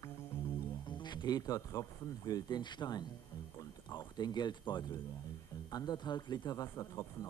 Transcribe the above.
Steter Tropfen hüllt den Stein und auch den Geldbeutel. 1,5 Liter Wasser tropfen.